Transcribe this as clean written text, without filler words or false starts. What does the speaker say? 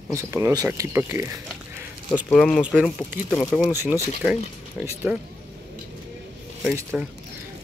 Vamos a ponerlos aquí para que los podamos ver un poquito mejor. Bueno, si no se caen. Ahí está. Ahí está.